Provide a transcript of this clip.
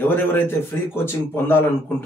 ఎవరెవరైతే free coaching పొందాలనుకుంటున్నారో.